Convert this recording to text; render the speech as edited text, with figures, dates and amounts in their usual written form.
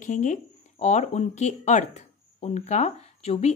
देखेंगे और उनके अर्थ, उनका जो भी।